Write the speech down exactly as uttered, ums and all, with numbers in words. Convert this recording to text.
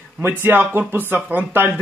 Мытья корпуса фронталь.